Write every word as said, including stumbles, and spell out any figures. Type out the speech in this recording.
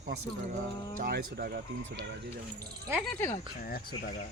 পাঁচশো টাকা, আড়াইশো টাকা, তিনশো টাকা, যে যেমন। এক একটা গাছ। হ্যাঁ, একশো টাকা।